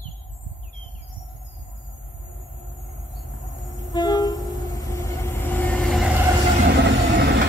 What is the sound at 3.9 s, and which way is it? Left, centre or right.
Train, centre.